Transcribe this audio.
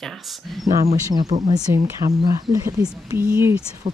Yes. Now I'm wishing I brought my zoom camera. Look at these beautiful